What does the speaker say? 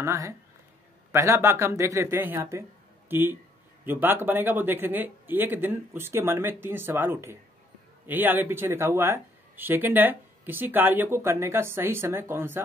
है। पहला वाक्य हम देख लेते हैं यहाँ पे कि जो वाक्य बनेगा वो देखेंगे, एक दिन उसके मन में 3 सवाल उठे, यही आगे पीछे लिखा हुआ है। सेकंड है, किसी कार्य को करने का सही समय कौन सा।